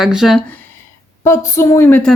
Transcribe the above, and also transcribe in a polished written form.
Także podsumujmy ten.